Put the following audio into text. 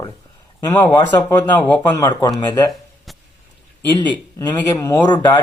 ನಿಮ್ಮ ವಾಟ್ಸಪ್ಪನ್ನ ಓಪನ್ ಮಾಡ್ಕೊಂಡ್ಮೇಲೆ ಇಲ್ಲಿ ನಿಮಗೆ ಮೂರು ಡಾಟ್.